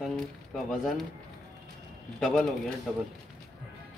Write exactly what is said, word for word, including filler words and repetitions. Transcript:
पतंग का वज़न डबल हो गया, डबल।